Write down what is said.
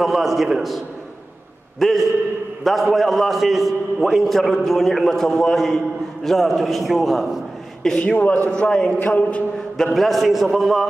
Allah has given us. That's why Allah says, وَإِن تَعُدُّوا نِعْمَةَ اللَّهِ لَا تُحْصُوهَا. If you were to try and count the blessings of Allah,